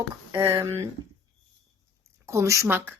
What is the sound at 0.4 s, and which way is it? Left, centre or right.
Speech, right.